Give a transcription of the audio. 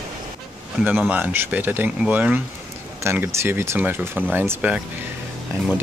Und wenn wir mal an später denken wollen, dann gibt es hier wie zum Beispiel von Weinsberg ein Modell.